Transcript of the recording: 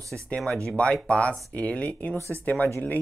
Sistema de bypass ele e no sistema de